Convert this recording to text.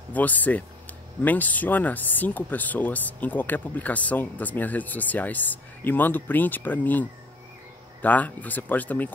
Você menciona 5 pessoas em qualquer publicação das minhas redes sociais e manda o print para mim, tá? E você pode também